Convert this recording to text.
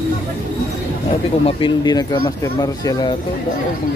Sabi ko mapildi nagka Master Marcial ato. Daog.